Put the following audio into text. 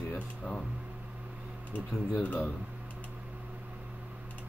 Tamam mı? Bu turuncu göz lazım.